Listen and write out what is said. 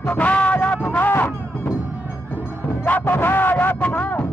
やっとさやっとさやっとさやっとさ。